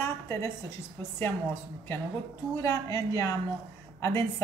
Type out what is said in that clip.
Latte, adesso ci spostiamo sul piano cottura e andiamo ad